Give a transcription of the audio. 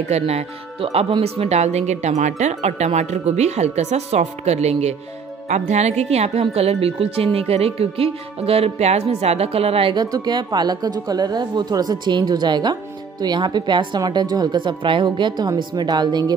करना है। तो अब हम इसमें डाल देंगे टमाटर और टमाटर को भी हल्का सा सॉफ्ट कर लेंगे। आप ध्यान रखें कि यहाँ पे हम कलर बिल्कुल चेंज नहीं करें, क्योंकि अगर प्याज में ज़्यादा कलर आएगा तो क्या है, पालक का जो कलर है वो थोड़ा सा चेंज हो जाएगा। तो यहाँ पे प्याज टमाटर जो हल्का सा फ्राई हो गया तो हम इसमें डाल देंगे।